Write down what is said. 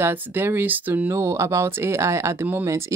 That there is to know about AI at the moment.